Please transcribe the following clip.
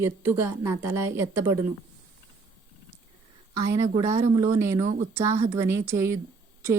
ఎత్తుగా నా తల ఎత్తబడును. ఆయన గుడారములో నేను ఉత్సాహధ్వని.